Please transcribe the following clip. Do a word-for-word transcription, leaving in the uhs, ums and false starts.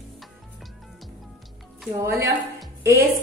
Que olha,